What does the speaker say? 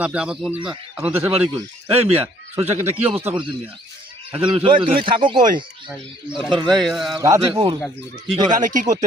আপনি আবার বলেন না, আপনার দেশের বাড়ি কই? এই মিয়া, সরিষা কেটে কি অবস্থা করছেন মিয়া? হাজার ওই তুমি থাকো কই? গাজীপুর। কি করেন? এখানে কি করতে?